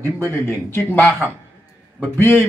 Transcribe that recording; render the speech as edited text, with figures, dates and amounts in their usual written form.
Dimbale leen ci mbaaxam ba billet.